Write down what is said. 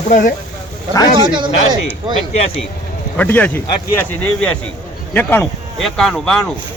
આપણે છે 86, 87, 88, 88, 89, 91, 91, 92.